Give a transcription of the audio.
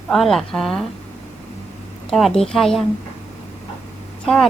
อ้อนเหรอคะ สวัสดีค่ะยัง สวัส